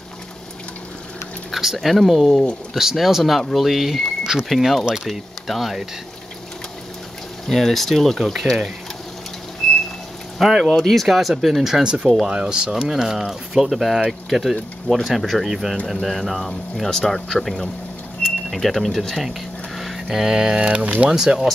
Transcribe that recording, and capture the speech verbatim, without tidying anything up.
'Cause the animal, the snails are not really drooping out like they died. Yeah, they still look okay. All right, well, these guys have been in transit for a while, so I'm gonna float the bag, get the water temperature even, and then um, I'm gonna start dripping them and get them into the tank. And once they're all